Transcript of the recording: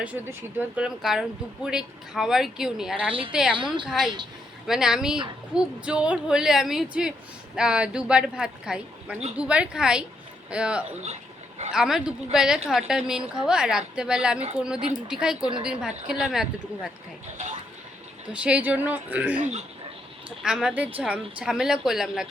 শুধু সিদ্ধ ভাত করলাম, কারণ দুপুরে খাওয়ার কেউ নেই। আর আমি তো এমন খাই, মানে আমি খুব জোর হলে আমি হচ্ছে দুবার ভাত খাই, মানে দুবার খাই। আমার দুপুরবেলা খাওয়াটা মেন খাওয়া, আর রাত্রেবেলা আমি কোনো দিন রুটি খাই, কোনো দিন ভাত খেলে আমি এতটুকু ভাত খাই। তো সেই জন্য আমাদের ঝামেলা করলাম না।